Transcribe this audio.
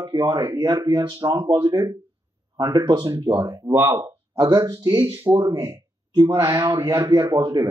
Cure है। ERPR strong positive 100% cure है। Wow. अगर स्टेज 4 में ट्यूमर आया और ERPR positive.